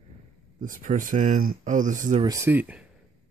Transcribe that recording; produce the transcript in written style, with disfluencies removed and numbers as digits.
This person, oh, this is a receipt.